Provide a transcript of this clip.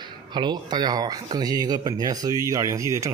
Hello，大家好，更新一个本田思域 1.0T 的正。